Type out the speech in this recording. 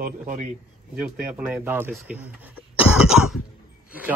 Sorry जो होते हैं अपने दांत इसके।